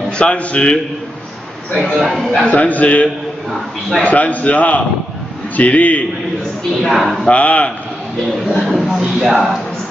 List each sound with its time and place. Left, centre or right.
0.2 s a man's voice: left
2.0 s a man's voice: centre
2.4 s a man's voice: left
6.8 s a man's voice: centre
7.2 s a man's voice: left
8.6 s a man's voice: centre